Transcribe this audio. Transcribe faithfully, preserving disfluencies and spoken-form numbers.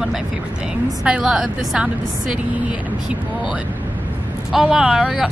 One of my favorite things. I love the sound of the city and people. And oh wow, I already got